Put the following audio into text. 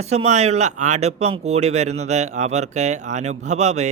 മനസ്സുമായുള്ള അടുപ്പം കൂടി വരുന്നത് അവർക്ക് അനുഭവ.